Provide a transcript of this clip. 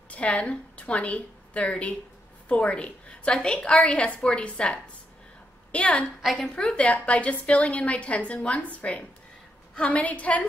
10, 20, 30, 40. So I think Ari has 40 cents. And I can prove that by just filling in my tens and ones frame. How many tens